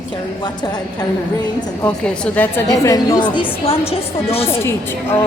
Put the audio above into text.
Carry water and carry grains and Okay, so that's a different Then they use no this one just for the no shape. Stitch.